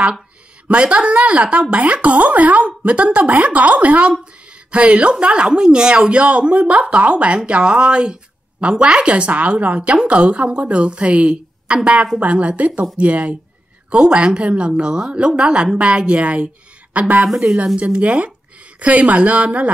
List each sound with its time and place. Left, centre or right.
0.7 s speech: right
4.2 s a sound: right
5.2 s speech: centre